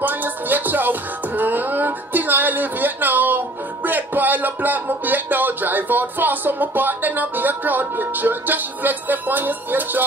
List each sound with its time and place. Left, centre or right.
0.0 s music: right